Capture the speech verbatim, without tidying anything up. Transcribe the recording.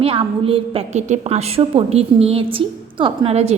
আমি আমুলের প্যাকেটে পাঁচশো পনির নিয়েছি, তো আপনারা যে।